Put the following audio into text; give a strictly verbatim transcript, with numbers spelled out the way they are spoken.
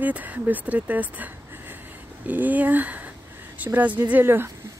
Быстрый тест. И в общем, раз в неделю.